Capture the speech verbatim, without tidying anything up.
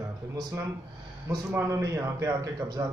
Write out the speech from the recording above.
यहाँ पे मुस्लिम मुसलमानों ने यहाँ पे आके कब्जा।